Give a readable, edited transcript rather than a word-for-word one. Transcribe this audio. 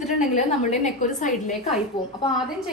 ട്ടുണ്ടെങ്കിൽ നമ്മളുടെ നെക്ക് ഒരു സൈഡിലേക്ക് ആയി പോകും. അപ്പോൾ ആദ്യം.